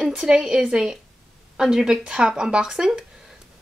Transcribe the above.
And today is a Under Big Top unboxing.